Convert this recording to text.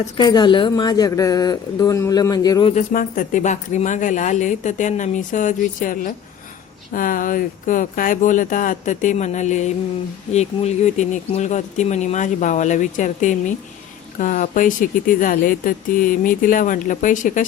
आज काय झालं, माझ्याकडं दोन मुलं म्हणजे रोजच मागतात, ते भाकरी मागायला आले, तर त्यांना मी सहज विचारलं, काय बोलत आहात? तर ते म्हणाले, एक मुलगी होती आणि एक मुलगा होता, ती म्हणे माझ्या भावाला विचारते मी का पैसे किती झाले. तर मी तिला म्हटलं पैसे कशा.